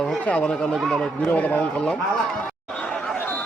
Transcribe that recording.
হচ্ছে, আজানের কারণে কিন্তু আমরা নীরবতা পালন করলাম।